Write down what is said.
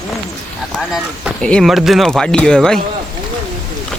એ મર્દનો ફાડી હોય ભાઈ.